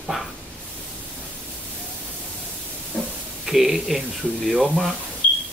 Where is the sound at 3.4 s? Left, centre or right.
Centre.